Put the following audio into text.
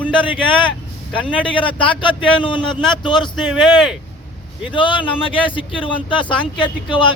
ಪುಂಡರಿಗೆ ಕನ್ನಡಿಗರ ತಾಕತ್ತೇನು ಅನ್ನೋದನ್ನ ತೋರಿಸ್ತೀವಿ. ಇದು ನಮಗೆ ಸಿಕ್ಕಿರುವಂಥ ಸಾಂಕೇತಿಕವಾಗಿ.